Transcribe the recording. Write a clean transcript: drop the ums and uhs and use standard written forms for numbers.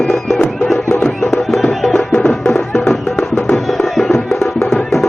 (no speech)